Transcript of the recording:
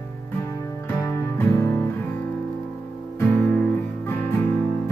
(no speech)